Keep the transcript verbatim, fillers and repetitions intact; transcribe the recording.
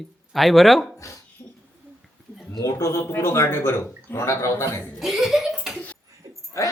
आई भरव. मोठो जो तुकडो काढणे बरोबर तोंडात राहता नाही.